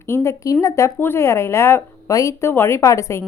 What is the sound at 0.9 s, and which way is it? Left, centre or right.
A woman's voice, left.